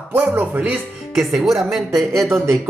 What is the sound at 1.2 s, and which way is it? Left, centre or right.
Speech, centre.